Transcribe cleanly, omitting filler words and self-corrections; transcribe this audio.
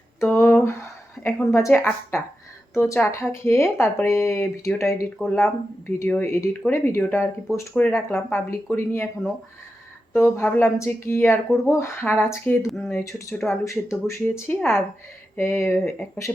তো এখন বাজে 8টা। তো চাটা খেয়ে তারপরে ভিডিওটা এডিট করলাম। ভিডিও এডিট করে ভিডিওটা আর কি পোস্ট করে রাখলাম, পাবলিক করিনি এখনও। তো ভাবলাম যে কি আর করব। আর আজকে ছোটো ছোটো আলু সেদ্ধ বসিয়েছি, আর একপাশে।